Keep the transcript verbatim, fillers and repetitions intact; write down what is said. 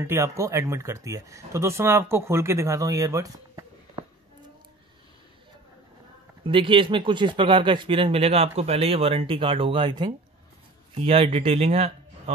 आपको एडमिट करती है। तो दोस्तों मैं आपको खोल के दिखाता हूँ ईयरबड्स। देखिए इसमें कुछ इस प्रकार का एक्सपीरियंस मिलेगा आपको। पहले ये वारंटी कार्ड होगा I think, या डिटेलिंग है।